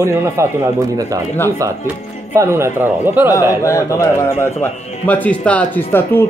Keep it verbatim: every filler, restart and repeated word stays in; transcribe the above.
Non ha fatto un album di Natale, No. Infatti fanno un'altra roba, però è bello, Ma vabbè, vabbè, molto bello. vabbè, insomma, ma ci sta, ci sta tutto.